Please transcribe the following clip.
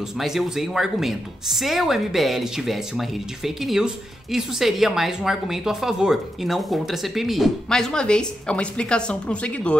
Mas eu usei um argumento. Se o MBL tivesse uma rede de fake news, isso seria mais um argumento a favor e não contra a CPMI. Mais uma vez, é uma explicação para um seguidor.